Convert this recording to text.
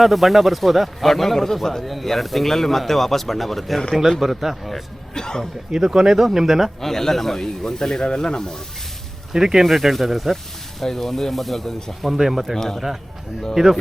ಅದು ಬಣ್ಣ ಬರ್ಸ್ಬೋದಾ? ಬಣ್ಣ ಬರ್ಸ್ಬೋದು. 2 ತಿಂಗಳಲ್ಲಿ ಮತ್ತೆ ವಾಪಸ್ ಬಣ್ಣ ಬರುತ್ತೆ. 2 ತಿಂಗಳಲ್ಲಿ ಬರುತ್ತಾ? ಓಕೆ. ಇದು ಕೊನೆದು ನಿಮ್ದೇನಾ? ಎಲ್ಲ ನಮ್ಮ, ಈಗ ಗೊಂತಲ್ಲಿರೋವೆಲ್ಲ ನಮ್ಮ. ಇದಕ್ಕೆ ಏನು ರೇಟ್ ಹೇಳ್ತಾ ಇದ್ದಾರೆ ಸರ್? ಇದು 1.80 ಹೇಳ್ತಾ ಇದೀವಿ ಸರ್. 1.80 ಹೇಳ್ತಾ ಇದ್ದೀರಾ? ಇದು.